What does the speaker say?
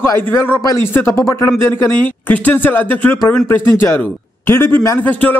5,000 రూపాయలు ఇస్తే తప్పుపట్టడం దేనికని Christian cell అధ్యక్షుడు ప్రవీణ్ ప్రశ్నించారు. టీడీపీ మేనిఫెస్టోలో